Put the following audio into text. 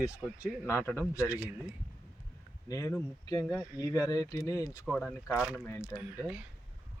తీసుకొచ్చి నాటడం జరిగింది. నేను ముఖ్యంగా ఈ వెరైటీని ఎంచుకోవడానికి కారణం ఏంటంటే,